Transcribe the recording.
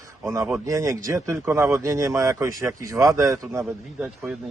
O nawodnienie, gdzie tylko nawodnienie ma jakąś wadę, tu nawet widać po jednej